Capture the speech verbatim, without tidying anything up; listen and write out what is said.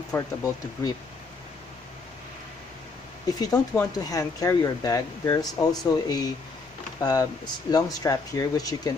Comfortable to grip. If you don't want to hand carry your bag, there's also a uh, long strap here which you can